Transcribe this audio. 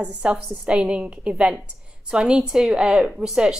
self-sustaining event. So I need to research.